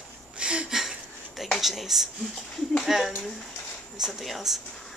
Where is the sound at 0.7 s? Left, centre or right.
Centre.